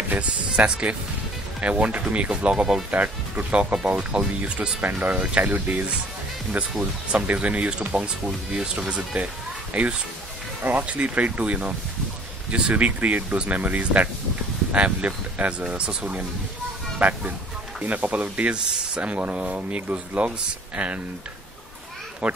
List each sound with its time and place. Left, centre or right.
0.1 s speech: right
2.9 s speech: right
15.6 s speech: centre
22.2 s speech: centre